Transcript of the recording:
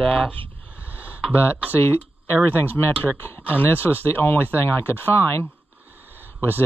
Dash. But see, everything's metric, and this was the only thing I could find was